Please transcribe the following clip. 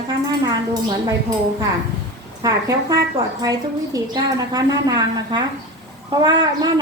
นะคะหน้านางดูเหมือนใบโพธิ์ค่ะ ค่ะแคล้วคลาดปลอดภัยทุกวิถีก้าวนะคะ หน้านางนะคะ เพราะว่าหน้า